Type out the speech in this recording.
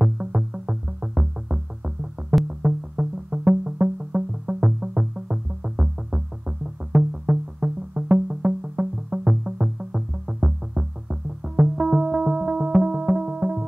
(no speech)